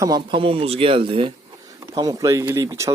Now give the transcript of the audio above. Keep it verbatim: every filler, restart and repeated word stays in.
Tamam, pamuğumuz geldi. Pamukla ilgili bir